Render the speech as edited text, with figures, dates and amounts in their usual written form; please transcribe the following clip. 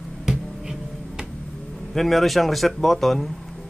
Then meron siyang reset button.